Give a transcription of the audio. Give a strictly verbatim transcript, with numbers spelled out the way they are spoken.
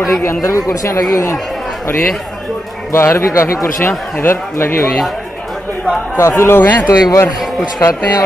के अंदर भी कुर्सियाँ लगी हुई हैं और ये बाहर भी काफ़ी कुर्सियाँ इधर लगी हुई हैं। काफ़ी लोग हैं, तो एक बार कुछ खाते हैं।